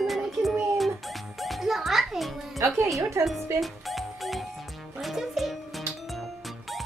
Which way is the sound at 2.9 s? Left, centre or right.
Right.